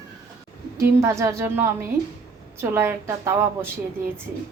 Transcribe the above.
ডিম ভাজার জন্য আমি চুলায় একটা তাওয়া বসিয়ে দিয়েছি।